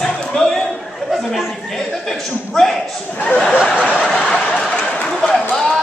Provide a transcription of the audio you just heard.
7 million? That doesn't make you gay. That makes you rich. You can buy a lot.